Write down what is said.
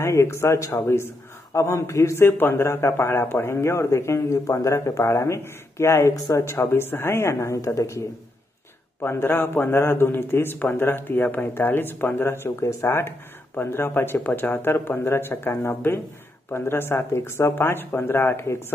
है 126। अब हम फिर से 15 का पहाड़ा पढ़ेंगे और देखेंगे कि 15 के पहाड़ा में क्या 126 है या नहीं। तो देखिए 15 15 दूनी 30, 15 तिया 45, 15 चौके 60, 15 पाँचे 75, 15 छक्का 90, 15 7 105, 15 8 100।